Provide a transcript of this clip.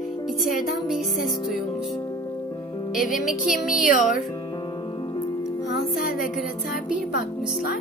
İçeriden bir ses duyulmuş. Evimi kim yiyor? Hansel ve Gretel bir bakmışlar.